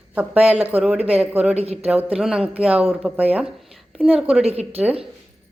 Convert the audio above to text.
Papaya ಎಲ್ಲ ಕೊರೋಡಿ ಬೇರೆ ಕೊರೋಡಿ ಕಿಟ್ರು ಅವತ್ತಲು ನಂಗೆ ಯಾವ ಊರು ಪಪ್ಪಾಯ ಪಿನ್ನೆಲ್ಲ ಕೊರೋಡಿ ಕಿಟ್ರು.